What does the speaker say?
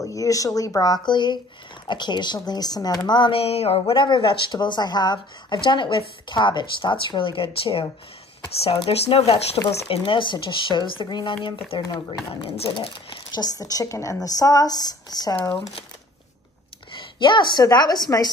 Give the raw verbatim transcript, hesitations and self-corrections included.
Usually broccoli, occasionally some edamame or whatever vegetables I have. I've done it with cabbage. That's really good too. So there's no vegetables in this. It just shows the green onion, but there are no green onions in it. Just the chicken and the sauce. So yeah, so that was my